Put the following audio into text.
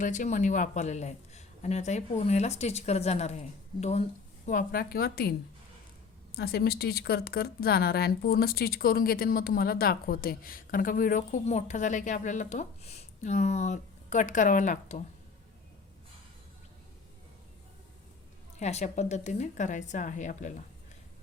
कलरचे मणी वापरलेले आहेत आणि आता हे पूर्ण याला स्टिच करत जाणार आहे. 2 वापरा किंवा 3 असे मी स्टिच करत करत जाणार आहे आणि पूर्ण स्टिच करून घेते आणि मग तुम्हाला दाखवते, कारण का व्हिडिओ खूप मोठा झाला की आपल्याला तो कट करावा लागतो. हे अशा पद्धतीने करायचं आहे आपल्याला.